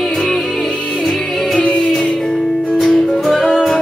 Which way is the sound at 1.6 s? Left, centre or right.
Left.